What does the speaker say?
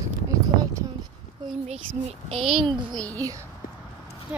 Because times really makes me angry.